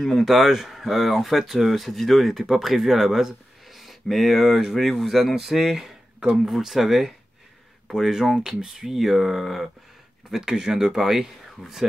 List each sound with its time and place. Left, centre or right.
0.0 s speech: centre
8.4 s speech: right; by 9.7 s centre
10.3 s speech: centre